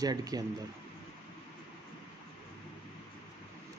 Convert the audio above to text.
Z के अंदर।